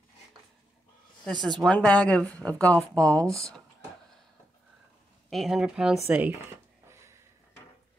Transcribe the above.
This is one bag of golf balls, 800 pound safe.